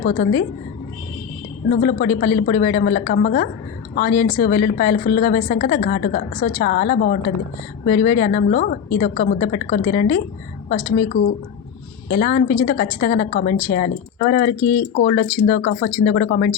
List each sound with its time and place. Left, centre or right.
0.0 s a woman's voice: left
1.7 s a woman's voice: left